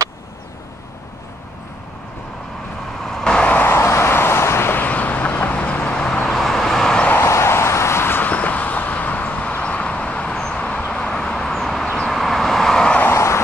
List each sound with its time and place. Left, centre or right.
3.1 s vehicle: centre
3.6 s vehicle: left
6.2 s vehicle: centre
7.2 s vehicle: left; by 13.0 s centre
13.1 s vehicle: left